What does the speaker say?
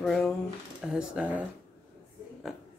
Room is